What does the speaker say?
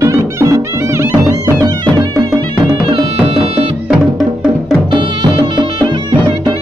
(no speech)